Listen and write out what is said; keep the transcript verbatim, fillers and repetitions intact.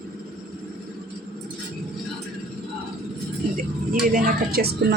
ఈ విధంగా కట్ చేసుకున్న.